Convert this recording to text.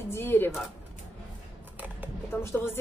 Дерева. Потому что вот здесь